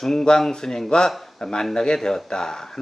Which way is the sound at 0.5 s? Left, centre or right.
Left.